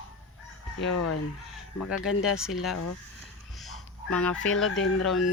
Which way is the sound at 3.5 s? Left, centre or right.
Centre.